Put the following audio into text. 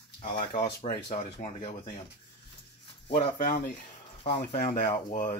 I like Osprey, so I just wanted to go with them. What I finally found out was